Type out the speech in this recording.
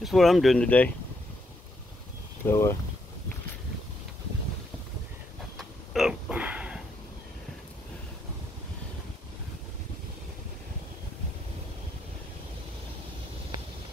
This is what I'm doing today. So, oh.